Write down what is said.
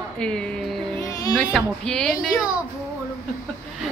E noi siamo piene. Io volo.